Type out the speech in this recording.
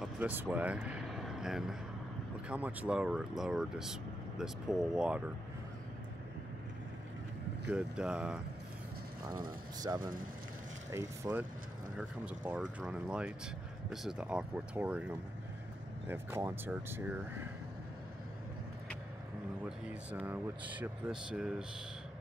Up this way, and look how much lower it lowered this pool of water. Good, I don't know, 7-8 foot. Here comes a barge running light. This is the aquatorium. They have concerts here. I don't know what ship this is.